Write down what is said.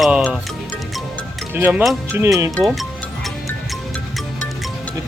준이 엄마? 준이 유니폼?